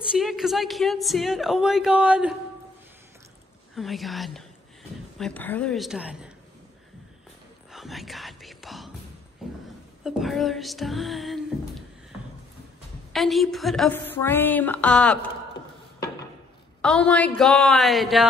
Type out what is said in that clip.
See it? Because I can't see it. Oh my God. Oh my God. My parlor is done. Oh my God, people. The parlor is done. And he put a frame up. Oh my God.